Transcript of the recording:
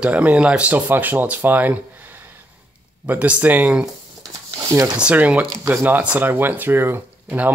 I mean, the knife's still functional, it's fine. But this thing, you know, considering what the knots that I went through and how